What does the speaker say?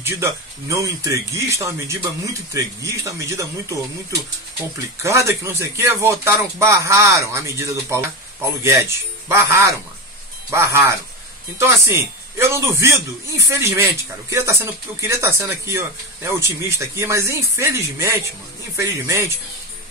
Medida não entreguista, uma medida muito entreguista, uma medida muito, muito complicada, que não sei o que. Votaram, barraram a medida do Paulo Guedes. Barraram, mano. Barraram. Então, assim, eu não duvido, infelizmente, cara. Eu queria estar sendo aqui, ó, né, otimista aqui, mas infelizmente, mano, infelizmente,